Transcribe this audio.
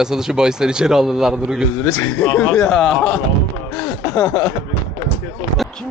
Yasada şu bahisler içeri alırlardır gözünü seveyim ya. Kim?